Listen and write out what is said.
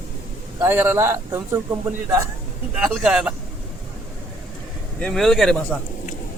काय करायला? थम्सअप कंपनीची डाल डाल खायला. हे मिळेल का रे मासा?